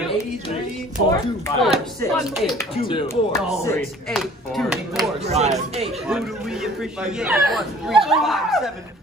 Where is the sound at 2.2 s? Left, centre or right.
Centre.